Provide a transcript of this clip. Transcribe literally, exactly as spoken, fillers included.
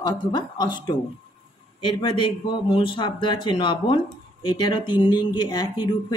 অথবা অষ্টৌ। এরপর দেখব মূল শব্দ আছে নবন, এটারও তিন লিঙ্গে একই রূপ।